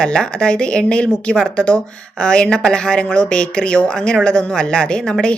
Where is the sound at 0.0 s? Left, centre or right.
Centre.